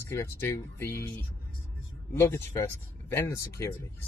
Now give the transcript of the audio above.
We have to do the luggage first, then the security.